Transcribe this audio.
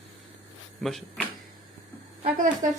Başla. Arkadaşlar.